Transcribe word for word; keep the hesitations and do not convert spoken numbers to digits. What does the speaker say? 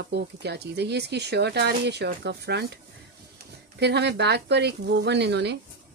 आपको कि क्या चीज़ है। ये इसकी शर्ट आ रही है, शर्ट का फ्रंट। फिर हमें बैक पर एक वोवन इन्होंने।